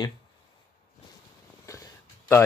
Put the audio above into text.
Tai.